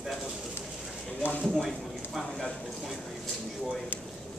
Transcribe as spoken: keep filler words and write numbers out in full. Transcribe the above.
That was the, the one point when you finally got to a point where you could enjoy.